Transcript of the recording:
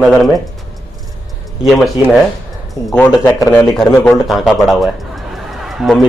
नज़र में। ये मशीन है गोल्ड चेक करने वाली, घर में गोल्ड कहाँ कहाँ पड़ा हुआ है। मम्मी।